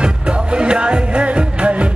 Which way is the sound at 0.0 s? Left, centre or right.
Right.